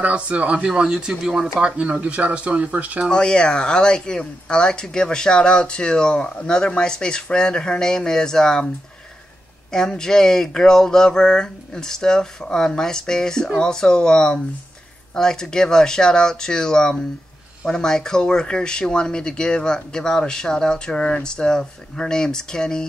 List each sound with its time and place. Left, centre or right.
0.0 s speech: right
3.1 s speech: centre
9.7 s speech: centre